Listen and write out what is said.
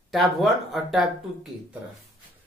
Type 1 और type 2 की तरह।